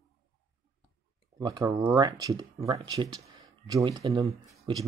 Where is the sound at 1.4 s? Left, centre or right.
Centre.